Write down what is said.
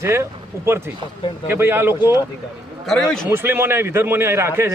છે ઉપરથી કે ભાઈ આ લોકો મુસ્લિમોને વિધર્મોને અહીં રાખે છે.